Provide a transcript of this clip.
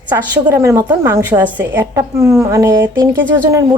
400 গ্রামের মতন মাংস আছে। একটা মানে 3 কেজি ওজনের।